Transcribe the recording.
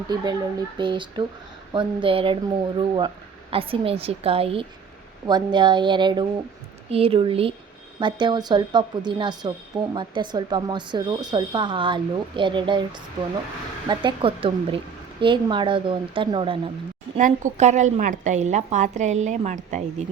ಶುಂಠಿ ಬೆಳ್ಳುಳ್ಳಿ ಪೇಸ್ಟು, ಒಂದು ಎರಡು ಮೂರು ಹಸಿಮೆಣ್ಸಿಕಾಯಿ, ಒಂದು ಎರಡು ಈರುಳ್ಳಿ, ಮತ್ತು ಒಂದು ಸ್ವಲ್ಪ ಪುದೀನ ಸೊಪ್ಪು, ಮತ್ತು ಸ್ವಲ್ಪ ಮೊಸರು, ಸ್ವಲ್ಪ ಹಾಲು, ಎರಡೆರಡು ಸ್ಪೂನು, ಮತ್ತು ಕೊತ್ತಂಬರಿ. ಹೇಗೆ ಮಾಡೋದು ಅಂತ ನೋಡೋಣ ಬನ್ನಿ. ನಾನು ಕುಕ್ಕರಲ್ಲಿ ಮಾಡ್ತಾಯಿಲ್ಲ, ಪಾತ್ರೆಯಲ್ಲೇ ಮಾಡ್ತಾಯಿದ್ದೀನಿ.